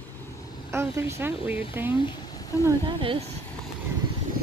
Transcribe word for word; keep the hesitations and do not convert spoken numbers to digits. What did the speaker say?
Oh, there's that weird thing. I don't know what that is.